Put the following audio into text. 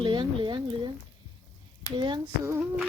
เหลือง เหลือง เหลือง เหลืองส